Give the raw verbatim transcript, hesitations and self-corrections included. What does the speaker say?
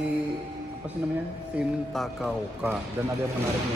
Apa sih namanya? Shin Takaoka. Dan ada yang menarik nih.